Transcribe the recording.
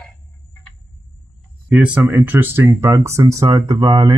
Here's some interesting bugs inside the violin.